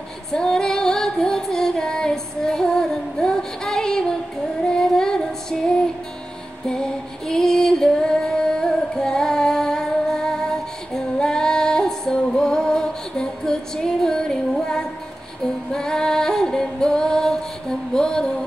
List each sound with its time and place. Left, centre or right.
0.3 s female singing: centre
6.7 s female singing: centre
15.4 s music: centre